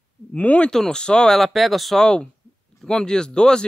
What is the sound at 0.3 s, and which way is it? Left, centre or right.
Speech, left.